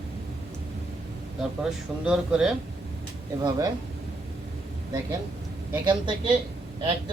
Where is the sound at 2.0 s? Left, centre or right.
Centre.